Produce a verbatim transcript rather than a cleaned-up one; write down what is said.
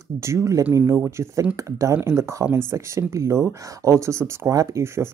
Do let me know what you think down in the comment section below. Also subscribe if you've